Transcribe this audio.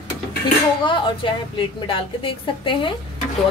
ठीक होगा और चाहे प्लेट में डाल के देख सकते हैं। तो।